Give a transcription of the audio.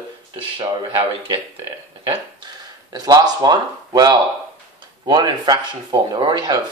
to show how we get there, okay? This last one, well, we want it in fraction form. Now we already have a